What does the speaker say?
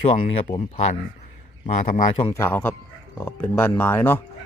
ช่วงนี้ครับผมผ่าน มาทำงานช่วงเช้าครับก็เป็นบ้านไม้เนาะ